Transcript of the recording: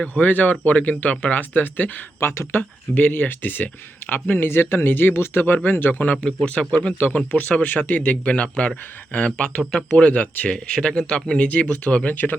হয়ে যাওয়ার পরে কিন্তু আপনার আস্তে আস্তে পাথরটা বেরিয়ে আসতেছে। আপনি নিজেরটা নিজেই বুঝতে পারবেন। যখন আপনি প্রস্রাব করবেন তখন প্রস্রাবের সাথেই দেখবেন আপনার পাথরটা পড়ে যাচ্ছে, সেটা কিন্তু আপনি নিজেই বুঝতে পারবেন। সেটা।